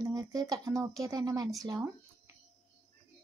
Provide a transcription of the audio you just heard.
നിങ്ങൾക്ക് നോക്കിയാൽ തന്നെ മനസ്സിലാവും.